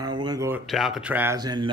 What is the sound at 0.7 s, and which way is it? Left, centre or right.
Speech, centre.